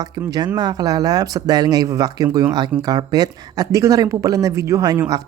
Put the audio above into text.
Vacuum dyan, mga kalalabs, at dahil nga i-vacuum ko yung aking carpet at di ko na rin po pala na videohan yung